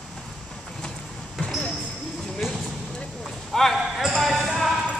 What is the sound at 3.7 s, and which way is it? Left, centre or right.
Basketball bounce, centre.